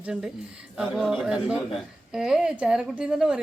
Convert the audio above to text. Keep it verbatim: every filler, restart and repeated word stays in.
ഉണ്ട്. അപ്പോൾ എന്തോ ഏ ചേരക്കുട്ടി തന്നെ പറയാം.